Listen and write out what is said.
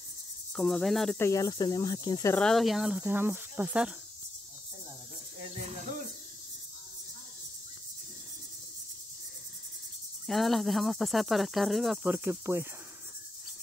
Como ven, ahorita ya los tenemos aquí encerrados, ya no los dejamos pasar. Ya no los dejamos pasar para acá arriba porque pues